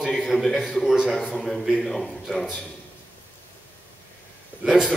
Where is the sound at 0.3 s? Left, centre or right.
Centre.